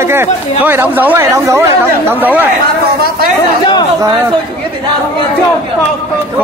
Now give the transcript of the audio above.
Ok, thôi đóng dấu này, đóng dấu này, đóng dấu này. Rồi.